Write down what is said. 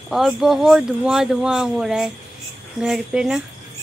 और बहुत धुआं धुआं हो रहा है घर पे ना।